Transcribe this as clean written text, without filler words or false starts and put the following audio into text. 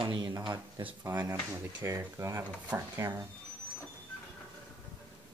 Funny and odd, that's fine. I don't really care because I don't have a front camera.